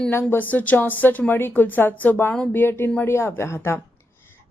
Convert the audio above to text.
નંગ 264 મળી કુલ 792 beer tin મળી આવ્યા હતા.